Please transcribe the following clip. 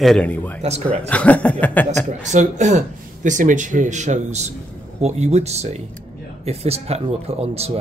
Anyway. That's correct. Yeah, that's correct. So this image here shows what you would see if this pattern were put onto